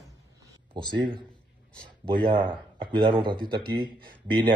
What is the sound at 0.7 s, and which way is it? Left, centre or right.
Speech, centre.